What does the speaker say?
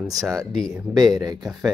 Di bere caffè.